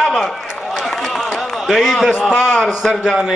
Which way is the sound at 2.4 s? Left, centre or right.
Centre.